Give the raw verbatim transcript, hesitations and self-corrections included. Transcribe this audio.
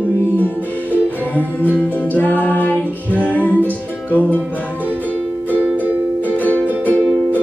And I can't go back.